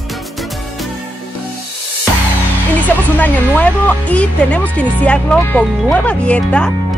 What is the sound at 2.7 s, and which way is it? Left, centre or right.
Speech, centre.